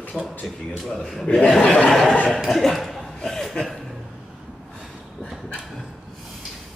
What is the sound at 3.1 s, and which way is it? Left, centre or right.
Chuckle, centre.